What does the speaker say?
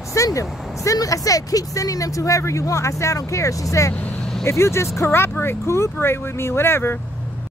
Send them. Send me. I said, keep sending them to whoever you want. I said, I don't care. She said, if you just cooperate with me, whatever.